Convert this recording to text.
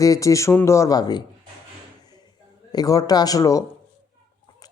দিয়েছি সুন্দরভাবে। এই ঘরটা আসলে।